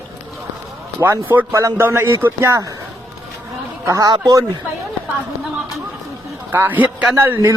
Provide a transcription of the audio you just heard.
1/4 pa lang daw na ikot niya. Kahapon. Pa yun, napagod na nga kami. Kahit kanal.